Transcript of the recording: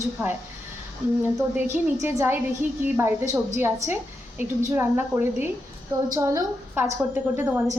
খায়। তো দেখি নিচে যাই, দেখি কি বাড়িতে সবজি আছে, একটু কিছু রান্না করে দিই। তো চলো কাজ করতে করতে তোমাদের।